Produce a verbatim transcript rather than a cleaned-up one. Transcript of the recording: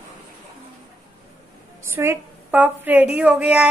Sweet puff ready हो गया है।